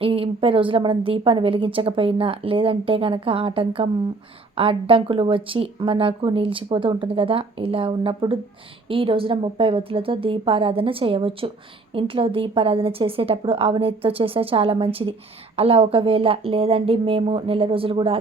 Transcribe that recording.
ఈ 30 రోజుల మనం దీపాన్ని వెలిగించకపోయినా లేదంటే కనుక అడ్డంకులు వచ్చి మనకు నిలిచిపోతూ ఉంటుంది కదా. ఇలా ఉన్నప్పుడు ఈ రోజున 30 ఒత్తులతో దీపారాధన చేయవచ్చు. ఇంట్లో దీపారాధన చేసేటప్పుడు ఆవునేతితో చేస్తే చాలా మంచిది. అలా ఒకవేళ లేదండి మేము నెల రోజులు కూడా.